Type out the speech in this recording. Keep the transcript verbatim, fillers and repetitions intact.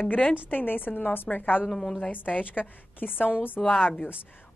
Grande tendência do nosso mercado no mundo da estética, que são os lábios.